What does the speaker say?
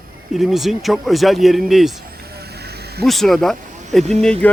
İlimizin çok özel yerindeyiz. Bu sırada Edirne'yi